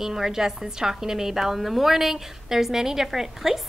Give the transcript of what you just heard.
Where Jess is talking to Maybelle in the morning. There's many different places.